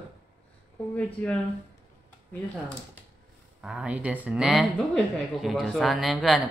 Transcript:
ここが一番皆さん。ああ、いいですね。どこですかね、ここ場所。 93年ぐらいの。